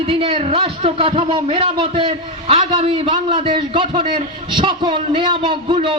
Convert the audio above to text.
দিনের রাষ্ট্র কাঠামো মেরামতের, আগামী বাংলাদেশ গঠনের সকল নিয়ামকগুলো।